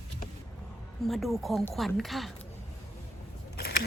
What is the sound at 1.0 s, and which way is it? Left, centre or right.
Speech, centre.